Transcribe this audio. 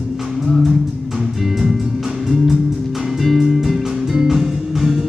(no speech)